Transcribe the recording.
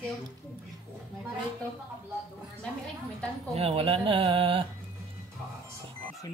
May prito. Dami ay, may tangkong. Yeah, wala na.